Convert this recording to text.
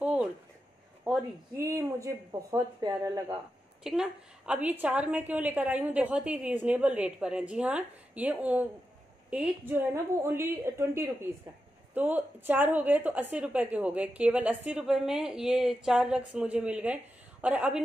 Fourth, और ये मुझे बहुत प्यारा लगा, ठीक ना। अब ये चार मैं क्यों लेकर आई हूँ, बहुत ही रीजनेबल रेट पर है। जी हाँ, ये एक जो है ना वो ओनली 20 रुपीज़ का है, तो चार हो गए तो 80 रुपए के हो गए। केवल 80 रुपए में ये चार रग्स मुझे मिल गए। और अब।